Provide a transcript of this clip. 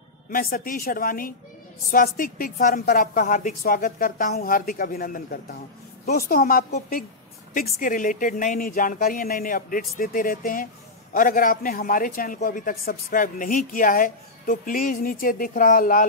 मैं सतीश अडवाणी स्वास्तिक pig farm पर आपका हार्दिक स्वागत करता हूं, हार्दिक अभिनंदन करता हूं। दोस्तों, हम आपको पिग्स के रिलेटेड नई नई जानकारियां, नए नए अपडेट्स देते रहते हैं। और अगर आपने हमारे चैनल को अभी तक सब्सक्राइब नहीं किया है तो प्लीज़ नीचे दिख रहा लाल